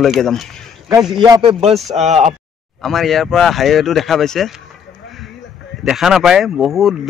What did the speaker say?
লৈকে যাম। गाइस, यहाँ पे बस आप আমাৰ ইয়াৰ পৰা হাইৱেটো দেখা পাইছে, দেখা নাপায় বহুত।